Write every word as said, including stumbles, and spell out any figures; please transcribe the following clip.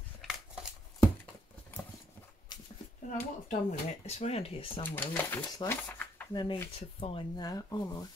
I don't know what I've done with it. It's round here somewhere, obviously. And I need to find that, aren't I?